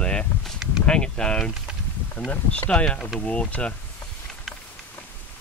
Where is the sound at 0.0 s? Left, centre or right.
Centre.